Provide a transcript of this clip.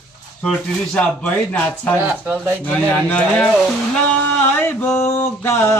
छोटरी सबै नाच्छन् नयाँ नयाँ तुलाई बोक्दा।